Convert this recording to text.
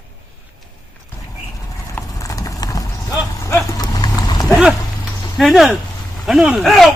എന്നാ കണ്ണു കാണുന്നത്?